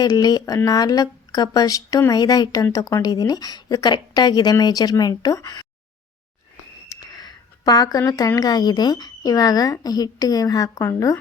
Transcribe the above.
ಇಲ್ಲಿ 4 ಕಪ್ಪಷ್ಟು ಮೈದಾ ಹಿಟ್ಟನ್ನು ತೊಗೊಂಡಿದ್ದೀನಿ. ಇದು ಕರೆಕ್ಟಾಗಿದೆ ಮೆಜರ್ಮೆಂಟು. ಪಾಕನು ತಣ್ಣಗಾಗಿದೆ. ಇವಾಗ ಹಿಟ್ಟಿಗೆ ಹಾಕ್ಕೊಂಡು.